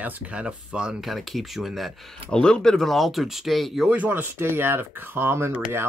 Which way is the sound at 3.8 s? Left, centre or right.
Right.